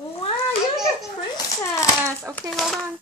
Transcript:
Wow, you're like a princess. Okay, hold on.